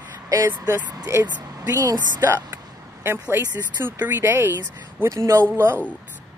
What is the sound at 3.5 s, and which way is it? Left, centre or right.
Speech, right.